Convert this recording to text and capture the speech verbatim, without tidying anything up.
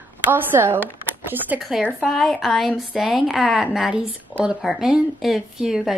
Also, just to clarify, I'm staying at Maddie's old apartment. If you guys